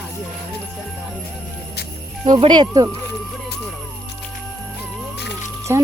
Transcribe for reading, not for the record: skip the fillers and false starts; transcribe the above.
ഇവിടെ എത്തും.